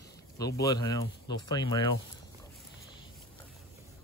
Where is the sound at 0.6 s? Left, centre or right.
Centre.